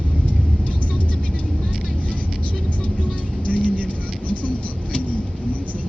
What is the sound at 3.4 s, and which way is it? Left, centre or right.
Vehicle, left.